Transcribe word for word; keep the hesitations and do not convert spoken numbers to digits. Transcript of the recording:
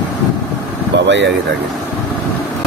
বাবাই আগে থাকে।